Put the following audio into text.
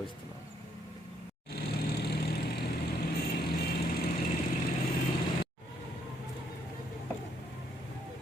భావిస్తున్నాను.